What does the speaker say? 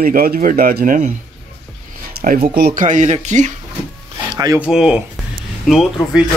Legal de verdade, né, mano? Aí vou colocar ele aqui. Aí eu vou no outro vídeo.